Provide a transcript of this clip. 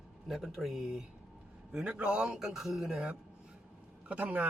นักดนตรี หรือนักร้องกลางคืนนะครับ เขาทำงาน